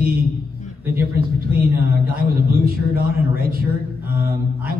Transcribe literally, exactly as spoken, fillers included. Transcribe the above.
The difference between a guy with a blue shirt on and a red shirt. Um, I